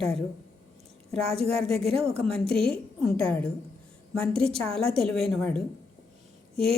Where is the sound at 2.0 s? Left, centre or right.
Centre.